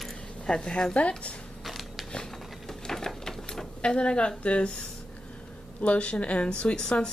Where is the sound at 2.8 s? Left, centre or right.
Centre.